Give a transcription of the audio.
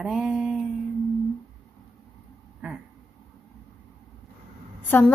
แดง สำ